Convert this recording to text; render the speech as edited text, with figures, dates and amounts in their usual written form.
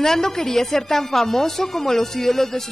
Fernando quería ser tan famoso como los ídolos de sus